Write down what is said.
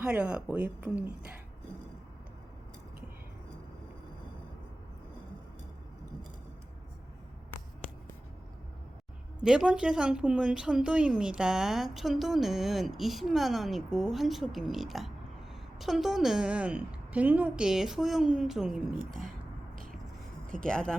화려하고 예쁩니다. 네 번째 상품은 천도입니다. 천도는 20만원이고 한촉입니다. 천도는 백록의 소형종입니다. 되게 아담.